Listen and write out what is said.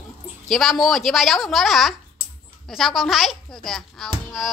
Chị ba mua, chị ba giấu trong đó đó hả? Rồi sao con thấy? Kìa, ông.